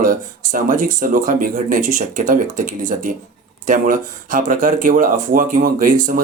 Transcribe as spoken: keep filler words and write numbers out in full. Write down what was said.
सामाजिक सलोखा बिघडण्याची शक्यता व्यक्त केली जाते. त्यामुळं हा प्रकार केवळ अफवा किंवा गैरसमज.